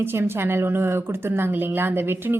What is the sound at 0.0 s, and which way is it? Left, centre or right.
A woman's voice, right.